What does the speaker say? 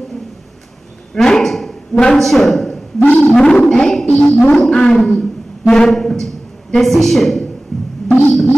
Right? Vulture. Vulture. You're right. Decision.